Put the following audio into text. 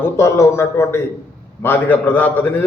ప్రభుత్వాల్లో ఉన్నటువంటి మాదిగ ప్రజాప్రతినిధులు.